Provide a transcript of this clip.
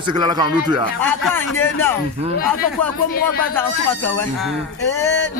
Sikila la kan lutu ya. A kan ye na. A ko ko mɔgɔ gba zaŋ sɔgɔ tɛ wɛ. Ee.